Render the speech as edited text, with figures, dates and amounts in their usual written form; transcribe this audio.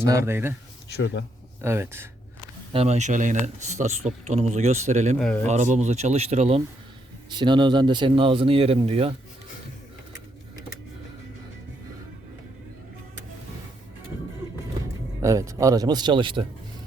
Neredeydi? Şurada. Evet. Hemen şöyle yine start stop butonumuzu gösterelim. Evet. Arabamızı çalıştıralım. Sinan Özen de senin ağzını yerim diyor. Evet, aracımız çalıştı.